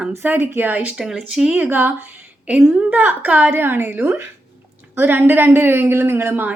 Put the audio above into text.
സംസാരിക്കുക, ഇഷ്ടങ്ങൾ ചെയ്യുക. എന്താ കാര്യമാണേലും ഒരു 2 2 രൂപയെങ്കിലും നിങ്ങൾ.